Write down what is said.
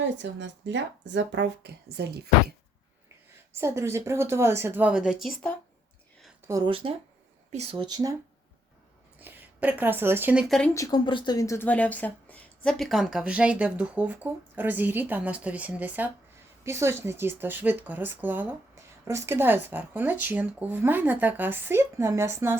У нас для заправки залівки. Все, друзі, приготувалися два види тіста. Творожне, пісочне. Прикрасила ще нектаринчиком, просто він тут валявся. Запіканка вже йде в духовку, розігріта на 180. Пісочне тісто швидко розклала. Розкидаю зверху начинку. В мене така ситна м'ясна.